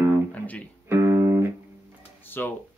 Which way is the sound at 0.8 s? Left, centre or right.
Right.